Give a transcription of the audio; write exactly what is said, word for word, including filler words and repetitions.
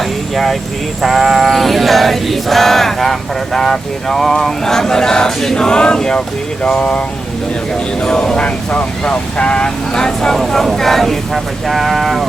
ผียายผีตา ผียายผีตา ตามประดาพี่น้อง ตามประดาพี่น้อง เกี่ยวผีดอง เกี่ยวพี่น้อง ทั้งสองพร้อมกัน ทั้งสองพร้อมกัน ที่ข้าพเจ้า